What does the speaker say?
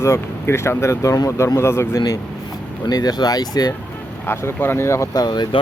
খ্রিস্টানদের ধর্মযাজক যিনি, উনি দেশে আইছে, আসলে করা নিরাপত্তা।